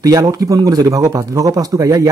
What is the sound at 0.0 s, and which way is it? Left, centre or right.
Speech, right.